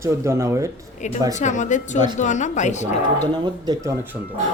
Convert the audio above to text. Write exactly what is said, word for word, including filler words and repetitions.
চোদ্দ আনা ওয়েট। এটা হচ্ছে আমাদের চোদ্দ আনা বাইশ ক্যারেট। চোদ্দ আনার মধ্যে দেখতে অনেক সুন্দর।